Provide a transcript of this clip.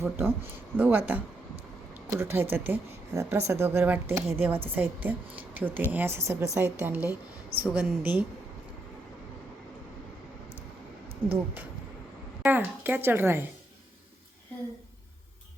Photo बघू आता कुठं ठेवायचं ते. आता प्रसाद वगैरे वाटते. हे देवाचं साहित्य ठेवते. हे असं सगळं साहित्य आणले, सुगंधी, धूप. क्या क्या चल रहा है?